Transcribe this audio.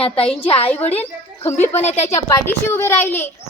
ताईंचे आई वडील खंबीरपणे त्याच्या पाठीशी उभे राहिले.